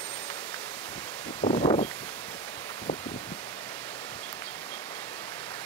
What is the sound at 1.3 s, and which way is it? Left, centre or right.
Rustling leaves, left.